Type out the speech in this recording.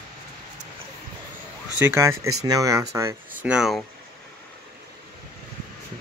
See guys, it's snowing outside. Snow.